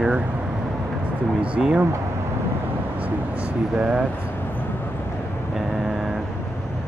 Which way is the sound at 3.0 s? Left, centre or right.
Right.